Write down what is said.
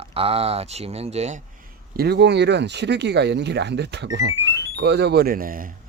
아, 지금 현재 101은 실외기가 연결이 안 됐다고 꺼져버리네.